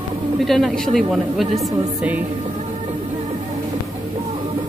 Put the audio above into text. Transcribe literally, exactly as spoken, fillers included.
We don't actually want it, we just want to see.